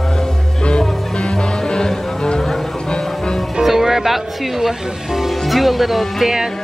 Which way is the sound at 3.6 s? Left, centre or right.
Centre.